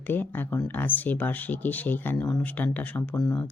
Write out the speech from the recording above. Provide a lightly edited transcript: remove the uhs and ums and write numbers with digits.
এখন আজ সেই বার্ষিকী, সেইখানে অনুষ্ঠানটা সম্পূর্ণ।